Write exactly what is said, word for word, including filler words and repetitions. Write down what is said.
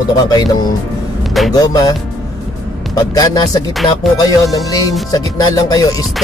Putukan kayo ng, ng goma. Pagka nasa gitna po kayo ng lane, sa gitna lang kayo,